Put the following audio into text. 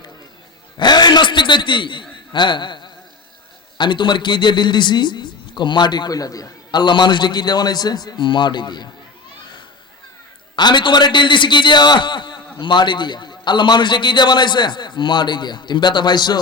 এই নাস্তিক ব্যক্তি, হ্যাঁ, আমি তোমার কি দিয়ে ডিল দিছি? মাটি কয়লা দিয়া। আল্লাহ মানুষকে কি দিয়ে বানাইছে? মাটি দিয়ে। আমি তোমার ডিল দিছি কি দিয়া? মাটি দিয়া। আল্লাহ মানুষকে কি দিয়ে বানাইছে? মাটি দিয়া। তুমি ব্যথা পাইছো?